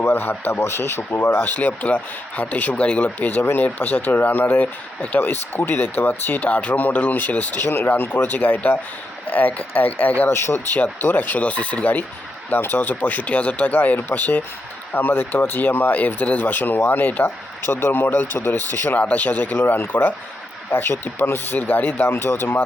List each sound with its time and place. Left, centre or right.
0.1 s a man's voice: left
0.6 s speech: left
5.1 s speech: left
6.1 s speech: left
7.6 s speech: left
10.2 s speech: left
11.0 s speech: left
12.5 s speech: left
17.6 s speech: left
18.9 s speech: left
22.0 s speech: left